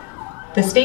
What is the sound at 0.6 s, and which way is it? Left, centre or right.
Speech, right.